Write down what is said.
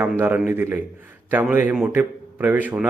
आमदारांनी दिले. त्यामुळे हे मोठे प्रवेश होणार.